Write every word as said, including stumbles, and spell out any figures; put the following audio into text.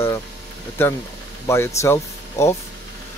turn by itself off.